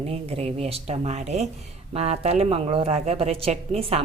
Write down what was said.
Gravy ಅಷ್ಟ ಮಾಡಿ. ಮತ್ತು ಅಲ್ಲಿ ಮಂಗಳೂರಾಗ ಬರೀ ಚಟ್ನಿ.